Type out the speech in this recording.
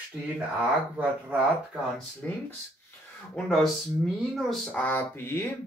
Stehen a Quadrat ganz links und aus minus ab